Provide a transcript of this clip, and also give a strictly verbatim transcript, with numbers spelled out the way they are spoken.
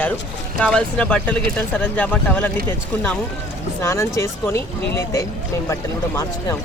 కావాల్సిన బట్టలు గిట్టలు సరంజామా టవల్ అన్నీ తెచ్చుకున్నాము. స్నానం చేసుకొని వీలైతే మేము బట్టలు కూడా మార్చుకున్నాము.